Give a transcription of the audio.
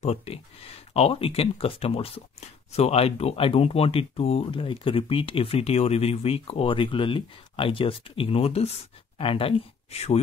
birthday, or you can custom also. So I don't want it to like repeat every day or every week or regularly. I just ignore this and I show you.